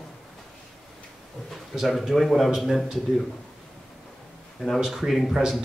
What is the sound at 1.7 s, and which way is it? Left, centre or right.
Speech, centre.